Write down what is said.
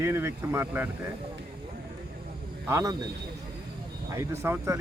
లేని వ్యక్తి మాట్లాడితే ఆనందించు. 5 సంవత్సరాలు.